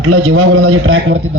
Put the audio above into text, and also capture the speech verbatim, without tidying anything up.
म्हटलं जेव्हा गोलंदाजी ट्रॅकवरती.